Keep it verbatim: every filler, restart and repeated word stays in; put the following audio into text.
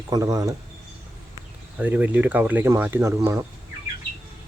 കൊണ്ടുവന്നതാണ്. അതൊരു വലിയൊരു കവറിലേക്ക് മാറ്റി നടുവും വേണം.